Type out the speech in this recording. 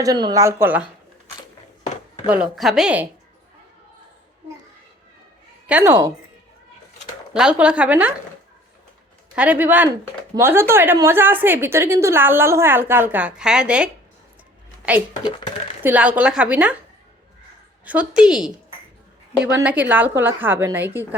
জন্য লাল কলা, বলো খাবে? কেন লাল কলা খাবে না? আরে বিবান, মজা তো, এটা মজা আছে, ভিতরে কিন্তু লাল লাল হয় হালকা হালকা, খায়া দেখ। এই তুই লাল কলা খাবি না? সত্যি বিবান নাকি লাল কলা খাবে না, এই কি?